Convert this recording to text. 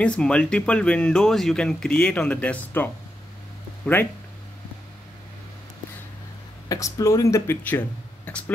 Means multiple windows you can create on the desktop, right? Exploring the picture.